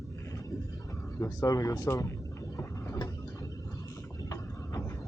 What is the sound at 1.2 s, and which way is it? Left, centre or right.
Speech, left.